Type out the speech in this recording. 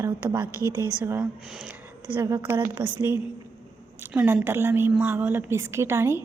होतं बाकी ते सगळं करत बसली. मग नंतरला मी मागवलं बिस्किट आणि.